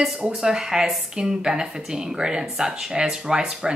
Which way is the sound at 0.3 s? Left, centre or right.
Centre.